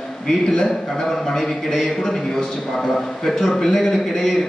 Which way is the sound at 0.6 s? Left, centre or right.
Centre.